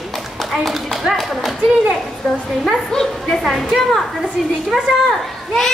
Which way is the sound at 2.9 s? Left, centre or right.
Centre.